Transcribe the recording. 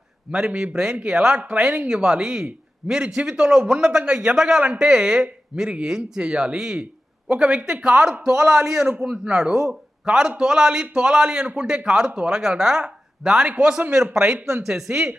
మరి మీ బ్రెయిన్కి ఎలా ట్రైనింగ్ ఇవ్వాలి? మీరు జీవితంలో ఉన్నతంగా ఎదగాలంటే మీరు ఏం చేయాలి? ఒక వ్యక్తి కారు తోలాలి అనుకుంటున్నాడు. కారు తోలాలి తోలాలి అనుకుంటే కారు తోలగలడా? దానికోసం మీరు ప్రయత్నం చేసి